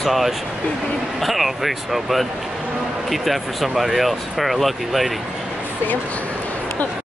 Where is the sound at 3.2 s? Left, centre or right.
Centre.